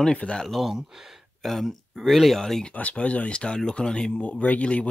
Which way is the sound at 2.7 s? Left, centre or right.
Left.